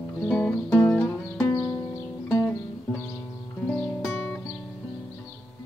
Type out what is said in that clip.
(no speech)